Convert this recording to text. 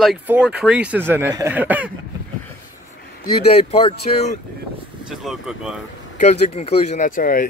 Like 4 creases in it. UDay part 2. Just a little quick one. Comes to conclusion, that's all right.